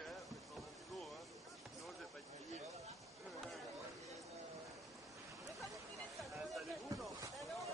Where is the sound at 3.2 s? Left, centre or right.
Centre.